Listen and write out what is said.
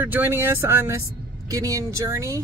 For joining us on this Gideon journey.